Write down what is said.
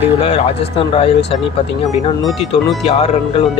முடிவில் ராஜஸ்தான் ராயல்ஸ் அணி பார்த்தீங்க அப்படின்னா 196 ரன்கள் வந்து.